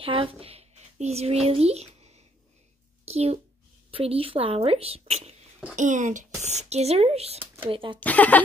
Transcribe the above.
Have these really cute, pretty flowers and scissors. Wait, that's.